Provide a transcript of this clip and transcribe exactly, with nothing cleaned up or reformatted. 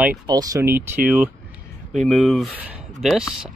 Might also need to remove this.